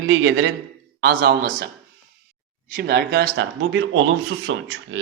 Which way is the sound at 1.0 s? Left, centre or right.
Right.